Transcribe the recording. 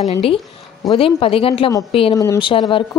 అండి. ఉదయం 10:38 వరకు.